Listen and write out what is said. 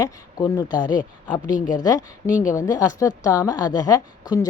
கொன்னுட்டாரு அப்படிங்கிறத நீங்கள் வந்து அஸ்வத்தாம அதக குஞ்ச.